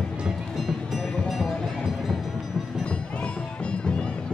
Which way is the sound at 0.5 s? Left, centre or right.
Centre.